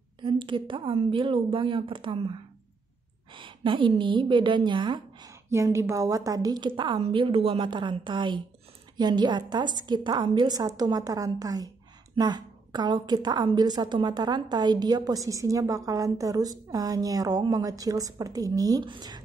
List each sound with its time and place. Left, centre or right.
0.2 s a woman's voice: centre
3.3 s a woman's voice: centre